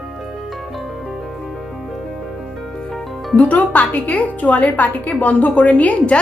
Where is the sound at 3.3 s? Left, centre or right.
Left.